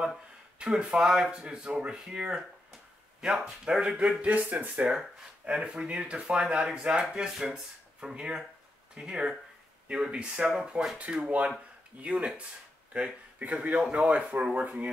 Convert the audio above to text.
2 and 5 is over here. Yep, there's a good distance there. And if we needed to find that exact distance from here to here, it would be 7.21 units, okay? Because we don't know if we're working